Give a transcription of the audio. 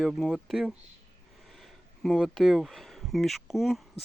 Обмолотив. Молотив в мішку.